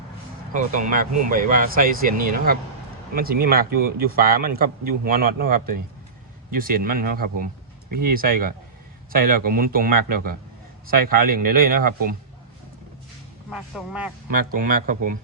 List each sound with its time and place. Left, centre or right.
0.5 s a man's voice: right
13.5 s a man's voice: centre
14.5 s a man's voice: right